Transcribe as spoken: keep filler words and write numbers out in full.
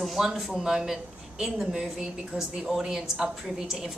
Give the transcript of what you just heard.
A wonderful moment in the movie because the audience are privy to information.